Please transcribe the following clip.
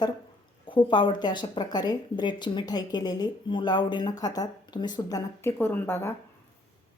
तर खूप आवडते अशा प्रकारे ब्रेडची मिठाई केलेली, मुलं आवडीनं खातात. तुम्हीसुद्धा नक्की करून बघा.